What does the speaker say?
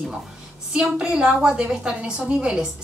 Siempre el agua debe estar en esos niveles.